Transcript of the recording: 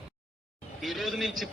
ఈ రోజు నుంచి.